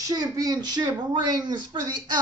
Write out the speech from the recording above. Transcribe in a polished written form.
Championship rings for the